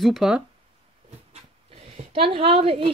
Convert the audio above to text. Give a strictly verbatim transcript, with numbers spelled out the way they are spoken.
Super. Dann habe ich